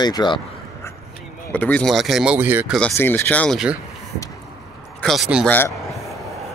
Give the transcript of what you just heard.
Paint job. But the reason why I came over here, because I seen this Challenger, custom wrap.